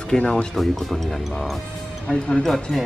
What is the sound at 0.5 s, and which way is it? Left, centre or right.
Speech, centre.